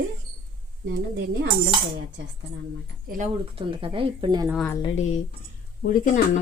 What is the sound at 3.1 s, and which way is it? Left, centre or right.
A woman's voice, right.